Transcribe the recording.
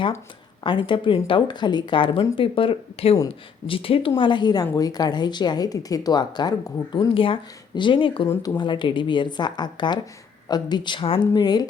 आणि त्या प्रिंटआउटखाली carbon paper ठेवून जिथे तुम्हाला ही रांगोळी काढायची आहे तिथे तो आकार घोटून घ्या, जेणेकरून तुम्हाला टेडी बिअरचा आकार अगदी छान मिळेल.